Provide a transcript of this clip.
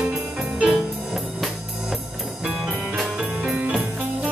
(no speech)